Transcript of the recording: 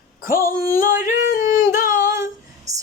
Kollarında.